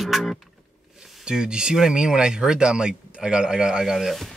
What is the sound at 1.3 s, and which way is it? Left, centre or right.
A man's voice, right.